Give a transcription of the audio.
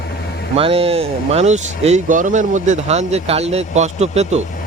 মানে মানুষ এই গরমের মধ্যে ধান যে কাটলে কষ্ট পেত।